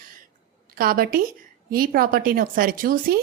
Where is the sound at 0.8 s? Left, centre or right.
Right.